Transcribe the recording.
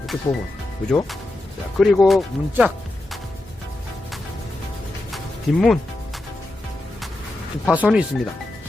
이쪽 부분, 그죠? 자, 그리고 문짝, 뒷문 파손이 있습니다.